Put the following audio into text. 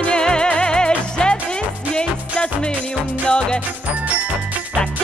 Nie, żeby z miejsca zmylił nogę.